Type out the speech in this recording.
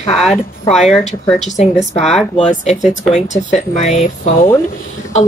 Had prior to purchasing this bag was if it's going to fit my phone. A